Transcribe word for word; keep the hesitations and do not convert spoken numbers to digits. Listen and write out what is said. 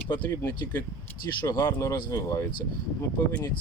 Потрібні тільки ті, що гарно розвиваються. Ми повинні.